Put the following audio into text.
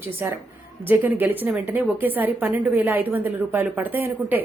చేశారు. జగన్ గెలిచిన వెంటనే ఒకేసారి 12,500 రూపాయలు పడతాయనుకుంటే.